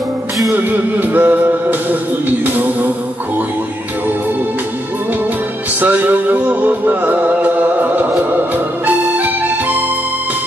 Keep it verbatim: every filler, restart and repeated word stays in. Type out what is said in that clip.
純愛の恋よさよなら。